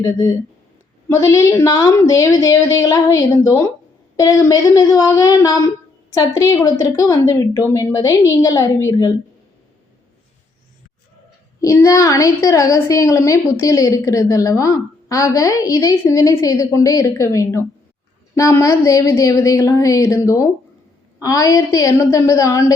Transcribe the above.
முதலில் நாம் தேவி தேவதைகளாக இருந்தோம். பிறகு மெது மெதுவாக நாம் சத்திரிய குலத்திற்கு வந்துவிட்டோம் என்பதை நீங்கள் அறிவீர்கள். இந்த அனைத்து ரகசியங்களுமே புத்தியில் இருக்கிறது அல்லவா? ஆக இதை சிந்தனை செய்து கொண்டே இருக்க வேண்டும். நாம் தேவி தேவதைகளாக இருந்தோம். 1250 ஆண்டு.